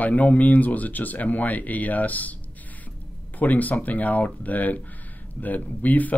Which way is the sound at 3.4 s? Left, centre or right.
Left.